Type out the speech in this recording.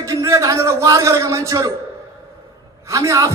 Grenade हानेर वार गरेका मान्छेहरू हामी।